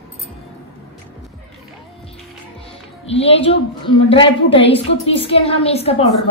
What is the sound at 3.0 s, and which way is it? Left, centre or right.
A woman's voice, centre.